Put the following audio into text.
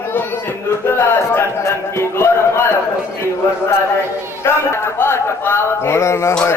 સિંદૂર ચંદન કી ગૌર માલ પુષ્ટિ વર્ષા જય. પાવ. મોડા ના.